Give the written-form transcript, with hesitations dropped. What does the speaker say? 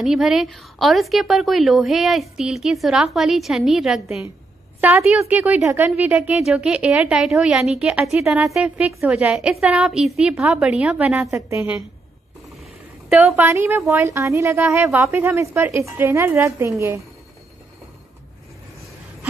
पानी भरें और उसके ऊपर कोई लोहे या स्टील की सुराख वाली छन्नी रख दें। साथ ही उसके कोई ढक्कन भी ढकें जो कि एयर टाइट हो, यानी कि अच्छी तरह से फिक्स हो जाए। इस तरह आप इजी भाप बड़ियाँ बना सकते हैं। तो पानी में बॉयल आने लगा है, वापस हम इस पर स्ट्रेनर रख देंगे।